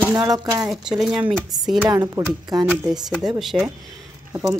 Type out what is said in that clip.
ഉഴുന്നുകളൊക്കെ actually ഞാൻ മിക്സിയിലാണ് പൊടിക്കാൻ ഉദ്ദേശിച്ചത്. പക്ഷേ അപ്പം